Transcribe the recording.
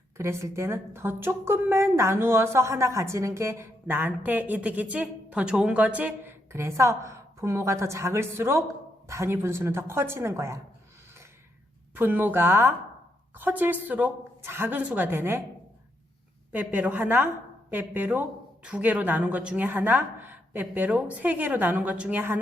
그랬을 때는 더 조금만 나누어서 하나 가지는 게 나한테 이득이지? 더 좋은 거지? 그래서 분모가 더 작을수록 단위 분수는 더 커지는 거야. 분모가 커질수록 작은 수가 되네. 빼빼로 하나, 빼빼로 두 개로 나눈 것 중에 하나, 빼빼로 세 개로 나눈 것 중에 하나.